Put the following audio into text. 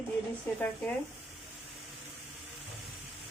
দিয়ে দিচ্ছি এটাকে।